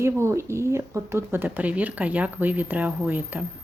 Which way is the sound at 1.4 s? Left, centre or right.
Centre.